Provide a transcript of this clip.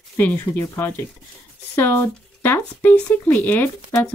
finish with your project. So that's basically it. That's